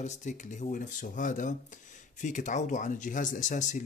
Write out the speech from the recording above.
Stick اللي هو نفسه هذا، فيك تعوضه عن الجهاز الأساسي.